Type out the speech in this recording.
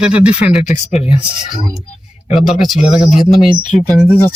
এটা ডিফারেন্ট একটা এক্সপেরিয়েন্স, এটা দরকার ছিল। এর আগে ভিয়েতনামে এই ট্রিপটা নিতে যাচ্ছি।